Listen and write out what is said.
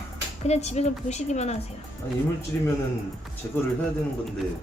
그냥 집에서 보시기만 하세요. 아니, 이물질이면은 제거를 해야 되는 건데.